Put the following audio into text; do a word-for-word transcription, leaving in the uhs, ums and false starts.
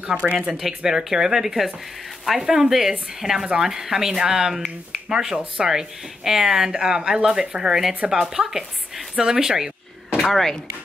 Comprehends and takes better care of it, because I found this in Amazon. I mean, um, Marshall's, sorry. And um, I love it for her, and it's about pockets. So let me show you. All right.